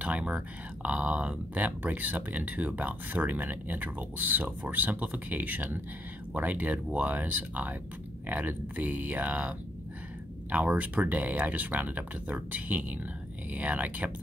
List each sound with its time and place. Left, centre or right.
0.0 s speech: right